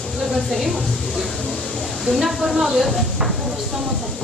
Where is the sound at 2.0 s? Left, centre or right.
Centre.